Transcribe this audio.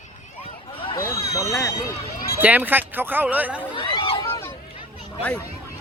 เจมส์บอลแรกลูก เจมส์เข้าเลย ไป